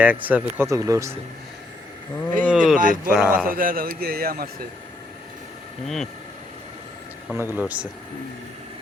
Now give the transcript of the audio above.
এক চাপে কতগুলো উঠছে। ওরে বাপ। ওই যে ইয়া মারছে। অনেকগুলো উঠছে।